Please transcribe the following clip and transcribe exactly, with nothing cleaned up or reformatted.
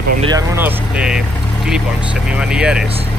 Pondrían unos eh, clip-ons semimanillares.